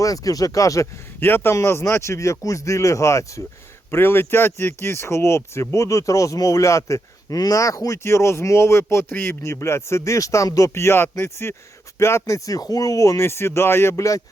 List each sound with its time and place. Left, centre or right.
0.0 s speech: left
1.2 s speech: left
3.9 s speech: left
10.8 s speech: left
13.2 s speech: left